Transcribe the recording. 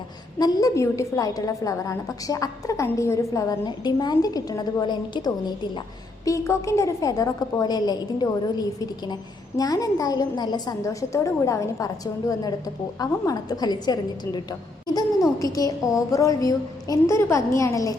നല്ല ബ്യൂട്ടിഫുൾ ആയിട്ടുള്ള ഫ്ലവറാണ്. പക്ഷേ അത്ര കണ്ട് ഈ ഒരു ഫ്ലവറിന് ഡിമാൻഡ് കിട്ടുന്നത് പോലെ എനിക്ക് തോന്നിയിട്ടില്ല. പീകോക്കിന്റെ ഒരു ഫെദറൊക്കെ പോലെയല്ലേ ഇതിന്റെ ഓരോ ലീഫ് ഇരിക്കണേ. ഞാൻ എന്തായാലും നല്ല സന്തോഷത്തോടു കൂടെ അവന് പറിച്ചുകൊണ്ട് വന്നെടുത്ത പൂ അവൻ മണത്ത് വലിച്ചെറിഞ്ഞിട്ടുണ്ട് കേട്ടോ. ഇതൊന്ന് നോക്കിക്കേ, ഓവറോൾ വ്യൂ എന്തൊരു ഭംഗിയാണല്ലേ.